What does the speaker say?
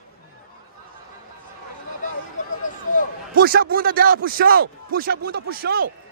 Puxa a bunda dela pro chão! Puxa a bunda pro chão!